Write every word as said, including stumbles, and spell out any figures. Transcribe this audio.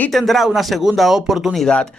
Y tendrá una segunda oportunidad.